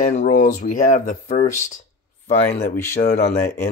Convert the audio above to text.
10 rolls, we have the first find that we showed on that